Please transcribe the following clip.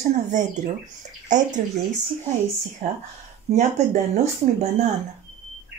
Σε ένα δέντρο έτρωγε ήσυχα ήσυχα μια πεντανόστιμη μπανάνα.